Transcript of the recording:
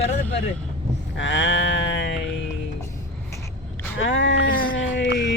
வர்றது பாரு. Hi hi.